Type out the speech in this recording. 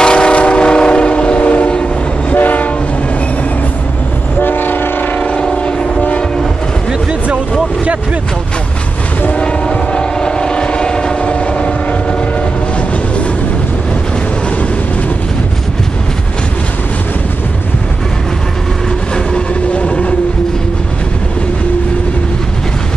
8803, 4803.